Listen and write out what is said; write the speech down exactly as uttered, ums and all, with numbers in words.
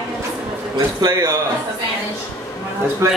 Let's play, uh, Spanish. Let's play.